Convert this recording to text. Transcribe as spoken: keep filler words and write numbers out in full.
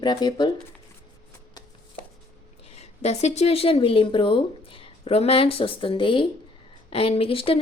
People, the situation will improve. Romance వస్తుంది. And మీకు ఇష్టం.